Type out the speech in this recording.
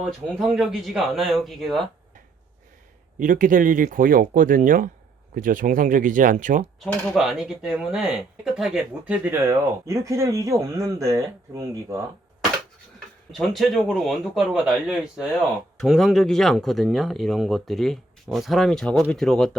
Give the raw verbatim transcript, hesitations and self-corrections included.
어, 정상적이지가 않아요, 기계가. 이렇게 될 일이 거의 없거든요. 그죠? 정상적이지 않죠? 청소가 아니기 때문에 깨끗하게 못 해드려요. 이렇게 될 일이 없는데, 드론기가. 전체적으로 원두가루가 날려 있어요. 정상적이지 않거든요, 이런 것들이. 어, 사람이 작업이 들어갔다.